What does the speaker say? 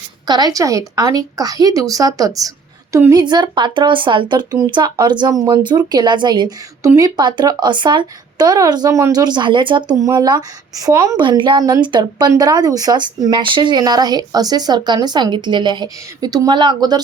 करायचे आहेत आणि काही दिवसातच तुम्ही जर पात्र असाल तर तुमचा अर्ज मंजूर केला जाईल. तुम्ही पात्र असाल तर अर्ज मंजूर झाल्याचा तुम्हाला फॉर्म भरल्यानंतर 15 दिवसात मॅसेज येणार आहे, असे सरकारने सांगितलेले आहे. मी तुम्हाला अगोदर.